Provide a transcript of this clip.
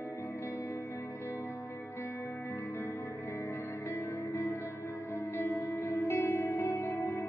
(no speech)